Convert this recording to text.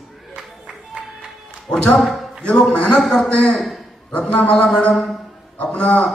और जब ये लोग मेहनत करते हैं, रत्नामाला मैडम अपना